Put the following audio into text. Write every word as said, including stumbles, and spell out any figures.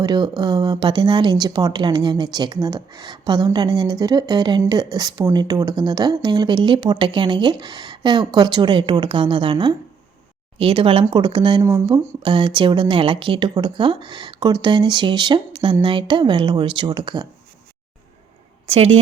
ഒരു പതിനാല് ഇഞ്ച് പോട്ടിലാണ് ഞാൻ വെച്ചേക്കുന്നത്. അപ്പോൾ അതുകൊണ്ടാണ് ഞാനിതൊരു രണ്ട് സ്പൂൺ ഇട്ട് കൊടുക്കുന്നത്. നിങ്ങൾ വലിയ പോട്ടൊക്കെ ആണെങ്കിൽ കുറച്ചുകൂടെ ഇട്ട് കൊടുക്കാവുന്നതാണ്. ഏത് വളം കൊടുക്കുന്നതിന് മുമ്പും ചുവടൊന്ന് ഇളക്കിയിട്ട് കൊടുക്കുക. കൊടുത്തതിന് ശേഷം നന്നായിട്ട് വെള്ളം ഒഴിച്ചു കൊടുക്കുക. ചെടി.